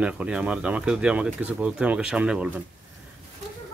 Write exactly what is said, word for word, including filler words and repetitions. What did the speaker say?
এখনই আমার আমাকে যদি আমাকে কিছু বলতে হয় আমাকে সামনে বলবেন।